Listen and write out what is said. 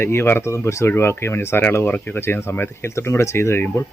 ഈ വറുത്തതും പൊരിച്ചതും ഒഴിവാക്കുകയും പഞ്ചസാര അളവ് കുറയ്ക്കുകയൊക്കെ ചെയ്യുന്ന സമയത്ത് ഹെൽത്ത് കൂടെ ചെയ്ത് കഴിയുമ്പോൾ